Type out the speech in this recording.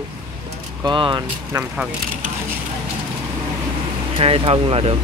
Có 5 thân, hai thân là được.